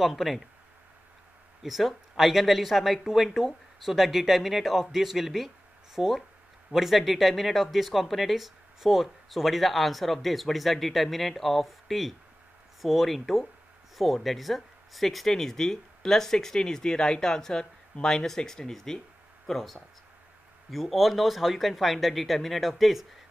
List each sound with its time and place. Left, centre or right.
0.0 s speech: centre
1.6 s speech: centre